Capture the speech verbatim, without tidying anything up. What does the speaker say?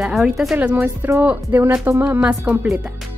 Ahorita se las muestro de una toma más completa.